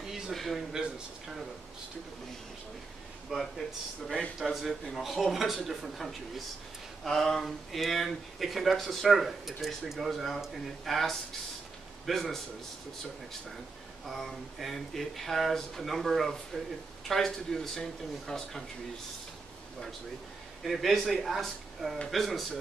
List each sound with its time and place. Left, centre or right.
0.0 s a sound: centre
3.3 s speech: centre
14.0 s speech: centre
20.6 s speech: centre